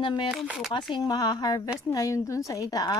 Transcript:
Na meron po kasing maha-harvest ngayon dun sa itaas.